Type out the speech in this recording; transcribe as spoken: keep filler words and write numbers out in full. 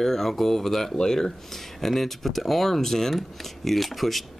I'll go over that later. And then to put the arms in, you just push